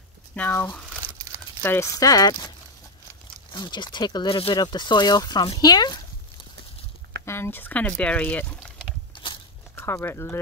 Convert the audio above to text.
Now that is set, let me just take a little bit of the soil from here and just kind of bury it. Cover it a little.